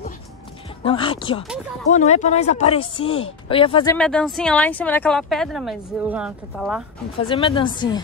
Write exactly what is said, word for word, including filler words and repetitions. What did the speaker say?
Não, aqui, ó. Pô, não é pra nós aparecer. Eu ia fazer minha dancinha lá em cima daquela pedra, mas o Jonathan tá lá. Vou fazer minha dancinha.